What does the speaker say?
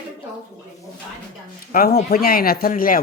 เอารูปพ่อใหญ่น่ะ ทันแล้ว